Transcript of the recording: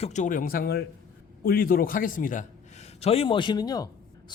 본격적으로 영상을 올리도록 하겠습니다. 저희 머신은요,